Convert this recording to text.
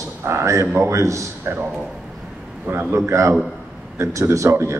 I am always at awe when I look out into this audience.